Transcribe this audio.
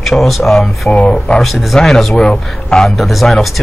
For RC design as well, and the design of steel.